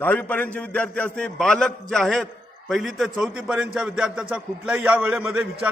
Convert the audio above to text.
10वीपर्यंतचे विद्यार्थी असतील, बालक जे आहेत पहिली ते चौथीपर्यंतच्या विद्यार्थ्याचा कुठलाही या वेळेमध्ये विचार.